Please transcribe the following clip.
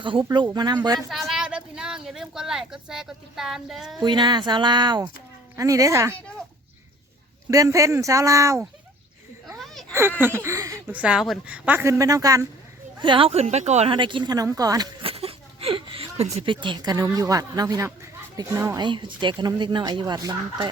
กระฮุบลูกมานำเบิด สาวลาวเด้อพี่น้องอย่าลืมกดไลค์กดแชร์กดติดตามเด้อ ปุยนาสาวลาว อันนี้เด้อค่ะ เดือนเพ็ญสาวลาว ลูกสาวเพิ่นป้าขึ้นไปน้ำกันเผื่อเขาขึ้นไปก่อนเขาได้กินขนมก่อน เพิ่นสิไปแจกขนมอยู่วัดเนาะพี่น้องเด็กน้อยเพิ่นสิแจกขนมเด็กน้อยอยู่วัดบ้านน้ำแตะ